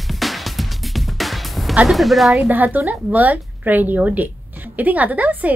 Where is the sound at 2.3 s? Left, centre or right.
Right.